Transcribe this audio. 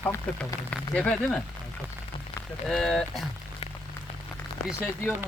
Tam tepe burası. Tepe değil mi? Bir şey diyor.